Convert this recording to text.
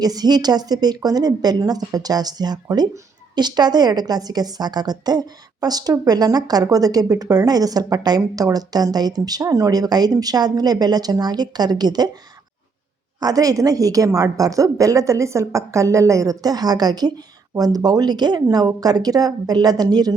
ಸಿಹಿ ಜಾಸ್ತಿ ಬೇಕು ಅಂದರೆ ಬೆಲ್ಲನ ಸ್ವಲ್ಪ ಜಾಸ್ತಿ ಹಾಕ್ಕೊಳ್ಳಿ. ಇಷ್ಟಾದರೆ 2 ಗ್ಲಾಸಿಗೆ ಸಾಕಾಗುತ್ತೆ. ಫಸ್ಟು ಬೆಲ್ಲನ ಕರಗೋದಕ್ಕೆ ಬಿಟ್ಬಿಡೋಣ. ಇದು ಸ್ವಲ್ಪ ಟೈಮ್ ತೊಗೊಳುತ್ತೆ, ಒಂದು 5 ನಿಮಿಷ. ನೋಡಿ, ಇವಾಗ 5 ನಿಮಿಷ ಆದಮೇಲೆ ಬೆಲ್ಲ ಚೆನ್ನಾಗಿ ಕರಗಿದೆ. ಆದರೆ ಇದನ್ನು ಹೀಗೆ ಮಾಡಬಾರ್ದು. ಬೆಲ್ಲದಲ್ಲಿ ಸ್ವಲ್ಪ ಕಲ್ಲೆಲ್ಲ ಇರುತ್ತೆ. ಹಾಗಾಗಿ ಒಂದು ಬೌಲಿಗೆ ನಾವು ಕರಗಿರೋ ಬೆಲ್ಲದ ನೀರನ್ನು.